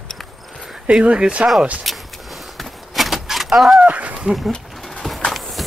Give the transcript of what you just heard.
Hey, look, his house. Ah!